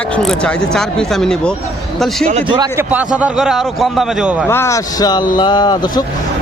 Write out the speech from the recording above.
একসঙ্গে চাই যে 4 পিস আমি নেব, তাহলে সেই ক্ষেত্রে জোড়াকে 5000 করে আরো কম দামে দেবো ভাই। মাশাআল্লাহ দর্শক।